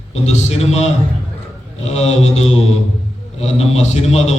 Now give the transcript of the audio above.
ಒಂದು ಸಿನಿಮಾ, ಒಂದು ನಮ್ಮ ಸಿನಿಮಾದ.